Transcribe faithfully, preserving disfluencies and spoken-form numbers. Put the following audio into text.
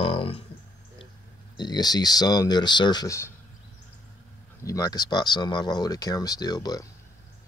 Um, you can see some near the surface. You might can spot some if I hold the camera still, but.